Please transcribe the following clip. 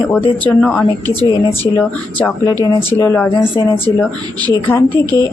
ওদের জন্য অনেক কিছু এনেছিল, চকলেট এনেছিল, লজেন্স এনেছিল। সেখান থেকে।